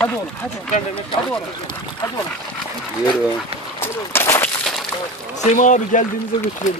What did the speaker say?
Hadi oğlum, hadi oğlum. Hadi oğlum. Hadi oğlum. Yürü. Sema abi geldiğimize götürelim.